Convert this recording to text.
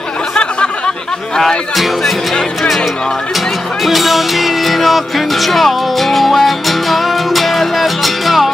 How it feels to live your life with no meaning or control, and with nowhere left to go.